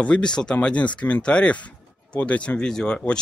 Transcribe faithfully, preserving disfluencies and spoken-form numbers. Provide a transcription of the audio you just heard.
Выбесил там один из комментариев под этим видео. Очень.